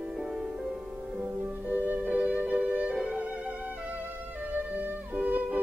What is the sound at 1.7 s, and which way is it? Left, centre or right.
Music, right.